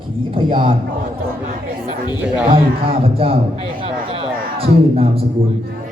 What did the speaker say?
ขีพยาน ให้ข้าพเจ้า ชื่อนามสกุล